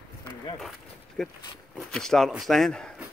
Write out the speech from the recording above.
There we go. It's good. Just start on the stand.